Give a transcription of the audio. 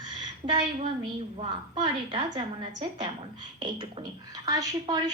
দৈবমেবা, পরেটা যেমন আছে তেমন, এইটুকুনি। আসি পরে।